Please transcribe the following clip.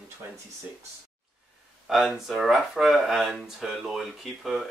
26. And Zarafra and her loyal keeper